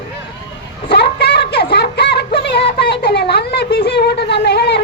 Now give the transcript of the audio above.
ಸರ್ಕಾರಕ್ಕೂ ಹೇಳ್ತಾ ಇದ್ದೇನೆ, ನನ್ನ ಬಿಸಿ ಊಟದ ಮಹಿಳೆಯರು.